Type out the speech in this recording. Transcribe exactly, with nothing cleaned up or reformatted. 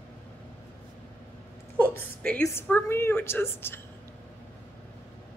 Hold space for me, which is.